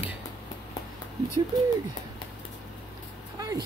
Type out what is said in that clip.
You're too big. Hi.